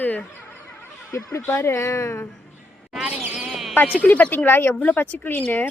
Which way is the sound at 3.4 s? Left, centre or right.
Centre.